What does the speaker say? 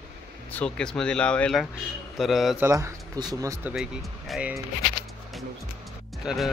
शोकेसमध्ये लावायला. तर चला पुसू मस्तपैकी काय. तर.